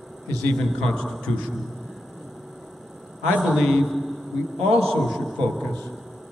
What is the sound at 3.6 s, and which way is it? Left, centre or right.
Speech, centre.